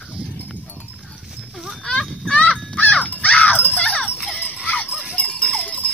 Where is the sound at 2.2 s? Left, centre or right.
Left.